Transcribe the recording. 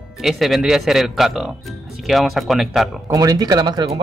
Este vendría a ser el cátodo, así que vamos a conectarlo. Como le indica la máscara.